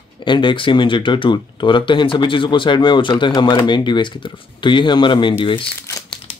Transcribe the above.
And एक SIM injector tool. तो रखते हैं इन सभी चीज़ों को साइड में और चलते हैं हमारे मेन डिवाइस की तरफ। तो ये है हमारा मेन डिवाइस।